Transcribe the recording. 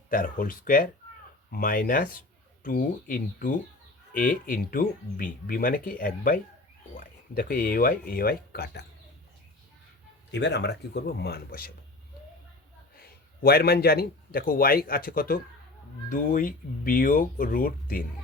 তার whole square minus two into a into b। B মানে কি? এক বাই ওয়াই। দেখো, A Y A Y কাটা। এবার আমরা কি করব? মান বসাবো। ওয়াইয়ের মান জানি। দেখো, ওয়াই আছে কত? 2 বিয়োগ রুট 3।